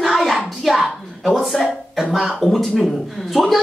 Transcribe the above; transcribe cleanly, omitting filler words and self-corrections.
Nyinaa yɛ adeɛ a ɛwɔ sɛ mmaa wɔn tumi hu so onya.